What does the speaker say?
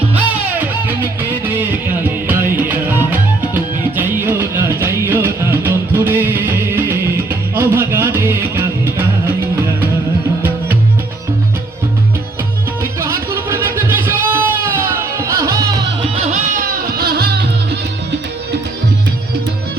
প্রেমিকের কান্দাইয়া। তুমি যাইও না, যাইও না বন্ধুরে, অভাগারে কান্দাইয়া। একটু হাতগুলো উপরে দেখতে চাইছো। আহা, আহা, আহা।